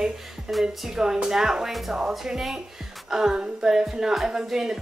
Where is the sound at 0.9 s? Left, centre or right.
Centre.